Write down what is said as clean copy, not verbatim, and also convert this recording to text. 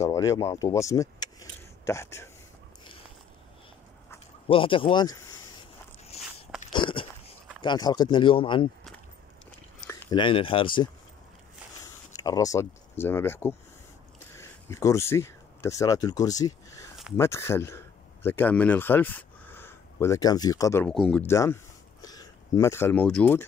عليه وما أعطوه بصمة تحت. وضحت يا اخوان؟ كانت حلقتنا اليوم عن العين الحارسة، الرصد زي ما بيحكوا، الكرسي، تفسيرات الكرسي، مدخل إذا كان من الخلف وإذا كان في قبر بكون قدام، المدخل موجود.